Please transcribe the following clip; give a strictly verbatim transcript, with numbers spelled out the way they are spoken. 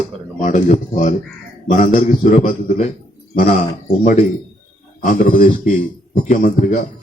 ఒక రెండు మాటలు చెప్పుకోవాలి. మనందరికీ సురపద్ధతులే. మన ఉమ్మడి ఆంధ్రప్రదేశ్కి ముఖ్యమంత్రిగా.